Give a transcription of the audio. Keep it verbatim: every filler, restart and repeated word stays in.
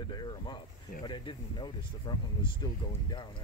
To air them up, Yeah. but I didn't notice the front one was still going down.